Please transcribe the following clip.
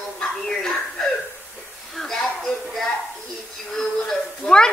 That hit you with a We're